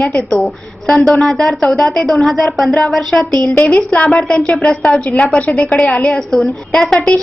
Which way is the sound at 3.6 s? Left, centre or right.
Left.